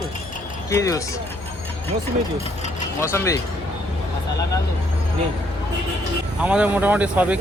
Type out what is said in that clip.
কি জুস? মৌসুমি জুস। মৌসুম্বি। আমাদের মোটামুটি সবই।